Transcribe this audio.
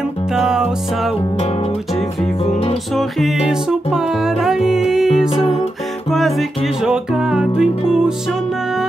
Mental saúde, vivo num sorriso, paraíso, quase que jogado, impulsionado.